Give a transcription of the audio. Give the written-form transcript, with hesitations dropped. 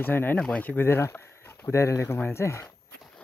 छैन होइन, भैँसी कुदाएर ल्याएको मैले चाहिँ।